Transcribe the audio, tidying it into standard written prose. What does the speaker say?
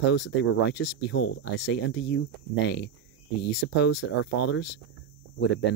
Suppose that they were righteous? Behold, I say unto you, nay. Do ye suppose that our fathers would have been